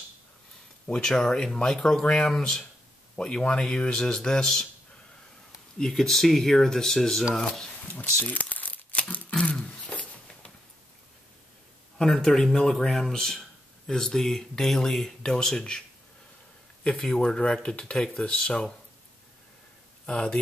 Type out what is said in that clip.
Which are in micrograms. What you want to use is this. You could see here this is, let's see, 130 milligrams is the daily dosage if you were directed to take this. So the